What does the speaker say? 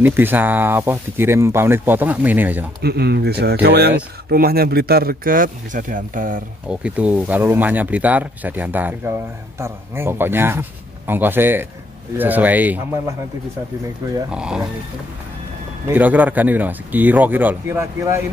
Ini bisa apa dikirim pamit potong nggak ini, Mas? Bisa. Kalau yang rumahnya Blitar dekat bisa diantar. Oh gitu. Kalau rumahnya Blitar bisa diantar. Tinggal antar. Pokoknya ongkosnya sesuai. Aman lah, nanti bisa dinego ya. Oh. Yang itu. Kira-kira harganya berapa, Mas? Kira-kira. Kira-kira ini.